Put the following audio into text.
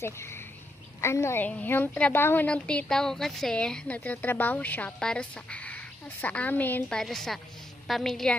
Ano eh, yung trabaho ng tita ko kasi, nagtatrabaho siya para sa amin, para sa pamilya.